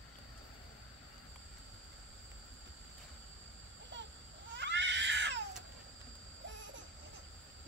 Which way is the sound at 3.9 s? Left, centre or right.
Right.